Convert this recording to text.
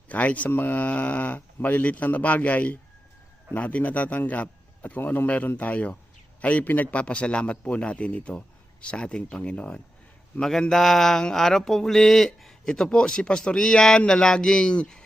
Kahit sa mga maliliit lang na bagay natin natatanggap at kung anong meron tayo, ay pinagpapasalamat po natin ito sa ating Panginoon. Magandang araw po muli. Ito po si Pastor Ian na laging